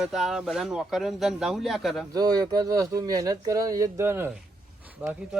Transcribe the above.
તારા બધા નોકરીઓ ધંધા હું લ્યા કરે? જો એક જ વસ્તુ, મહેનત કરે ને એ જ ધન, બાકી તો.